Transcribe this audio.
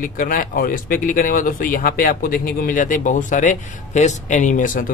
Click करना है और इस पर क्लिक करने के बाद दोस्तों यहाँ पे आपको देखने को मिल जाते हैं बहुत सारे फेस एनिमेशन। तो